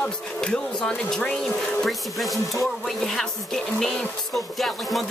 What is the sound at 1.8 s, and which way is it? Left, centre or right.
Speech, centre.